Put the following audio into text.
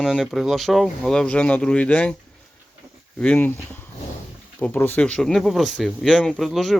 Мене не приглашав, але вже на другий день він попросив, щоб не попросив. Я йому предложив.